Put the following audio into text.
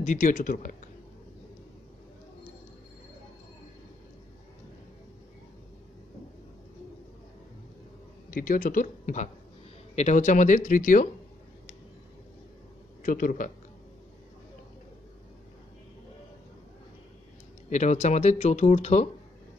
দ্বিতীয় চতুর্ভাগ। দ্বিতীয় চতুর্ভাগ। এটা হচ্ছে আমাদের তৃতীয় চতুর্ভাগ। এটা হচ্ছে আমাদের চতুর্থ।